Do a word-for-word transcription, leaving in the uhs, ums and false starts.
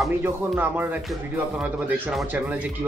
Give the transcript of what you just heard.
আমি যখন আমার একটা ভিডিও আপনারা হয়তো বা দেখছেন আমার চ্যানেলে যে।